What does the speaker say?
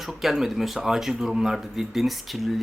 Çok gelmedi mesela acil durumlarda deniz kirliliği.